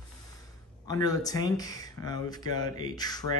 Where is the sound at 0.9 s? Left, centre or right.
Centre.